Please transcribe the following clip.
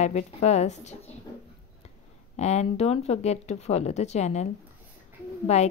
It first, and don't forget to follow the channel. Bye.